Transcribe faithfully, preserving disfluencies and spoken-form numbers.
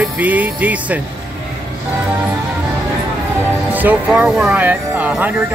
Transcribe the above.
Be decent. So far, we're at a hundred.